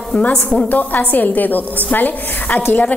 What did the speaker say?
más junto hacia el dedo 2, ¿vale? Aquí la